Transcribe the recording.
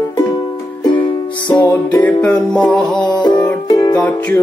So deep in my heart that you.